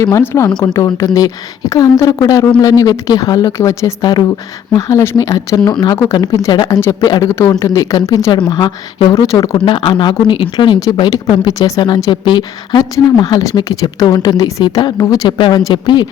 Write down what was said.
మనసులో అనుకుంటూ ఉంటుంది. ఇక అందరూ కూడా రూమ్లన్నీ వెతికి హాల్లోకి వచ్చేస్తారు. మహాలక్ష్మి అర్చన్ను నాగు కనిపించాడా అని చెప్పి అడుగుతూ ఉంటుంది. కనిపించాడు మహా, ఎవరూ చూడకుండా ఆ నాగుని ఇంట్లో నుంచి బయటికి పంపించేశానని చెప్పి అర్చన మహాలక్ష్మికి చెప్తూ ఉంటుంది. సీత నువ్వు చెప్పావని చెప్పి.